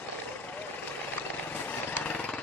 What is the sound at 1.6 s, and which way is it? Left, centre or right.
Vehicle, left.